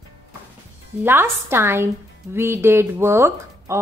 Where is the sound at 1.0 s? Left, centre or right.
Centre.